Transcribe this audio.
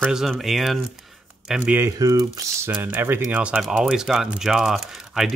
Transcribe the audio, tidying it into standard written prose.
Prizm and NBA Hoops and everything else. I've always gotten Ja. I